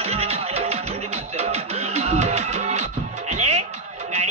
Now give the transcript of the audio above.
अरे.